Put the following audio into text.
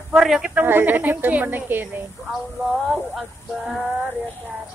Akbar ya ketemu nang Ketemu ning kene. Allahu Akbar ya kan.